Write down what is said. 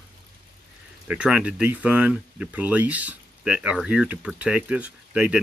They're trying to defund the police that are here to protect us. They